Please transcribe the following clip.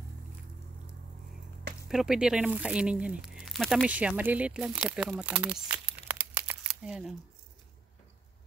Pero pwede rin naman kainin yan eh. Matamis siya. Maliliit lang siya pero matamis. Ayan oh.